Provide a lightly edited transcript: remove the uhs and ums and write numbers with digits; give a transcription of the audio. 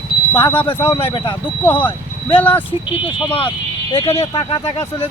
ভাজা বেচাও নাই বেটা, দুঃখ হয়। মেলা শিক্ষিত সমাজ, এখানে টাকা টাকা চলে।